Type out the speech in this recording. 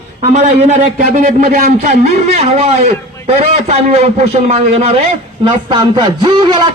आम्हाला येणाऱ्या कॅबिनेटमध्ये आमचा निर्णय हवा आहे, तरच आम्ही हे उपोषण मागे घेणार आहे, नसता आमचा जीव गेला.